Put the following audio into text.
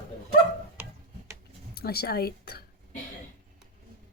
अशा आहेत.